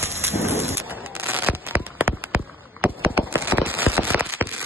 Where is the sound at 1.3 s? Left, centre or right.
Right.